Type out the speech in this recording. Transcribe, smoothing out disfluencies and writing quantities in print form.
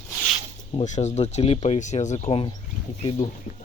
Бо зараз дотіліпаюсь язиком і піду.